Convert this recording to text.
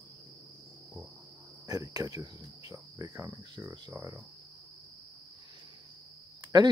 Well, Eddie catches himself becoming suicidal. Eddie